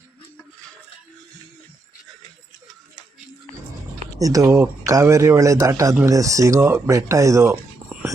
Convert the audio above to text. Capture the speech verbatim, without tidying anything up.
ಇದು ಕಾವೇರಿ ಹೊಳೆ ದಾಟಾದ್ಮೇಲೆ ಸಿಗೋ ಬೆಟ್ಟ ಇದು.